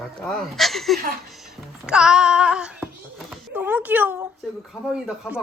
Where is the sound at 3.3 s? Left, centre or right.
Centre.